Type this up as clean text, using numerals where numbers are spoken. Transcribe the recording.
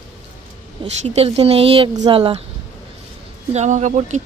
শীতের দিনে এই এক জ্বালা, জামা কাপড়।